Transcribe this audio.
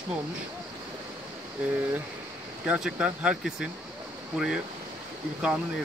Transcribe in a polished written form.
Olmuş. Gerçekten herkesin burayı İlkan'ın.